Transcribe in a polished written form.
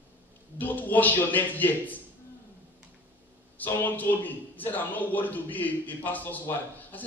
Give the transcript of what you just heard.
Don't wash your net yet. Someone told me, he said, I'm not worried to be a pastor's wife. I said,